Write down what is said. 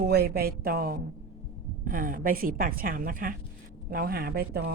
วยใบตอง ใบสีปากชามนะคะ เราหาใบตอง